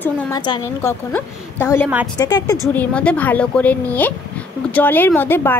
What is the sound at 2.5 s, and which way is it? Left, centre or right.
A woman's voice, centre.